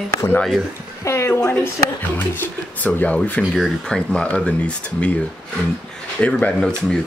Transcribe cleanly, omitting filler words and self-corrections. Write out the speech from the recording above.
Quinaya. Hey, Wanisha. So y'all, we finna get ready to prank my other niece, Tamia. And everybody knows Tamia.